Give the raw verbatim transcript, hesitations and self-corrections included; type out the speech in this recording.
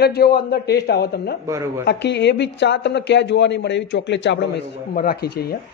જેવો અંદર ટેસ્ટ આવે તમને. બરોબર. આખી એ બી ચા તમને ક્યાંય જોવા નહીં મળે એવી ચોકલેટ ચા આપણે રાખી છે અહીંયા.